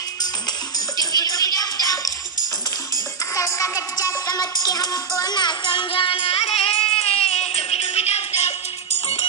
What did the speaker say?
अकल का कच्चा समझ के हमको ना समझाना रे।